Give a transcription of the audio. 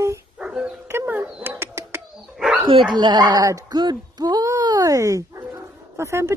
Come on. Good lad. Good boy. Vad.